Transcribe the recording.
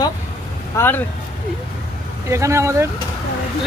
আর এখানে আমাদের।